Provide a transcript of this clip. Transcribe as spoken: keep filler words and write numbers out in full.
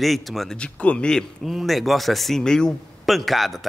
Direito, mano, de comer um negócio assim meio pancada, tá?